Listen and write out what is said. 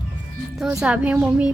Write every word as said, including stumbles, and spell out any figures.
โทรศัพท์แฮงบ่มี.